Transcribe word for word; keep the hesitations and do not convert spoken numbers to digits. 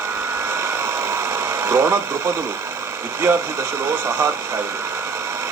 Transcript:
ద్రోణ ద్రుపదులు విద్యార్థి దశలో సహాధ్యాయులు.